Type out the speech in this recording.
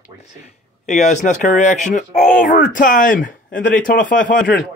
Hey guys, NASCAR reaction overtime in the Daytona 500.